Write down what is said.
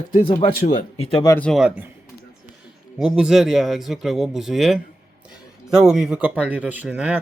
Ty zobaczyłem i to bardzo ładne. Łobuzeria jak zwykle łobuzuje. Znowu mi wykopali roślinę. Ja